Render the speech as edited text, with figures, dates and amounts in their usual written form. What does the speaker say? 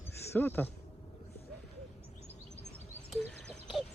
Що там?